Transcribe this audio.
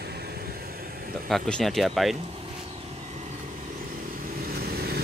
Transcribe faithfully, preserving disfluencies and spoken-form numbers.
Untuk bagusnya diapain?